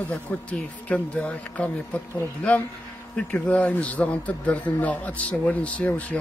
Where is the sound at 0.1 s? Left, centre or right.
Centre.